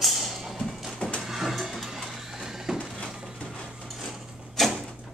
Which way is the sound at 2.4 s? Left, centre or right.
Centre.